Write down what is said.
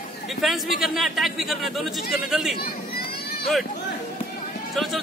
Defence भी करना है, अटैक भी करना है, दोनों चीज करना है, जल्दी। गुड, चलो चलो।